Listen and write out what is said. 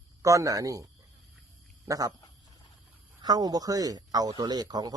ก่อนหน้านี้นะครับ เฮาบ่เคยเอาตัวเลขของ